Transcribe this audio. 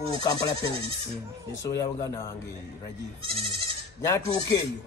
Kampala Parents, ensolo ya muganda wange Rajiv. N'atuuka eyo.